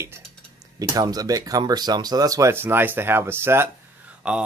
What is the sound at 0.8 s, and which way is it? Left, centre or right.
Speech, right.